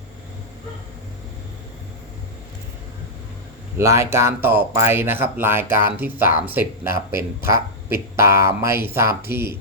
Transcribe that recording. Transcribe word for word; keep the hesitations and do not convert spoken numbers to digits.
รายการต่อไปนะครับ รายการที่สามสิบนะครับเป็นพระปิดตาไม่ทราบที่